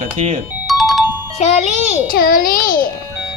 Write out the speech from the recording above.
เทศ เชอรี่ เชอรี่